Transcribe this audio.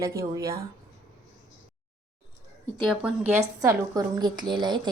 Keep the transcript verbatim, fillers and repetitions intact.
घेऊया. इथे आपण गॅस चालू करून घेतलेला आहे.